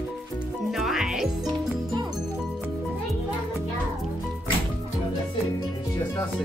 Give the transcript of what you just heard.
Nice. That's it. It's just us.